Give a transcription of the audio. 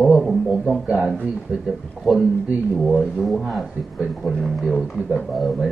ราะว่าผมต้องการที่จะคนที่อยู่อายุ50เป็นคนเดียวที่แบบไม่